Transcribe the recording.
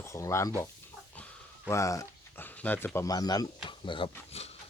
ของร้านบอกว่า น่าจะประมาณนั้นนะครับ